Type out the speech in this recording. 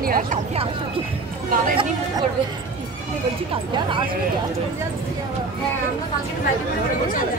কালকে আসবে। বাবা এমনি মুখ করবে। বলছি কালকে আর আসবে, চলে যাচ্ছি। হ্যাঁ, আমরা কালকে বাইরে।